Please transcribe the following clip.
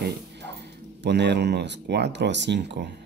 Poner unos 4 o 5.